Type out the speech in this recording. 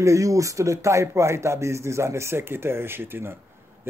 Used to the typewriter business and the secretary shit, you know.